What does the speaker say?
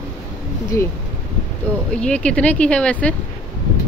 जी। तो ये कितने की है वैसे?